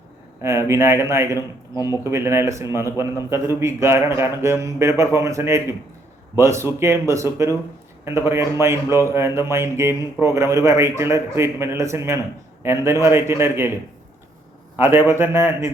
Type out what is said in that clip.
വിനായകൻ നായകനും മമ്മൂക്ക വില്ലനായുള്ള സിനിമ എന്നൊക്കെ പറഞ്ഞാൽ നമുക്കതൊരു വികാരമാണ്. കാരണം ഗംഭീര പെർഫോമൻസ് തന്നെയായിരിക്കും. ബസൂക്കയായാലും ബസൂക്കൊരു എന്താ പറയുക, ഒരു മൈൻഡ് ബ്ലോ, എന്താ mind gaming programme, ഒരു വെറൈറ്റിയുള്ള ട്രീറ്റ്മെൻറ്റുള്ള സിനിമയാണ്. എന്തായാലും വെറൈറ്റി ഉണ്ടായിരിക്കും അതിൽ. അതേപോലെ തന്നെ.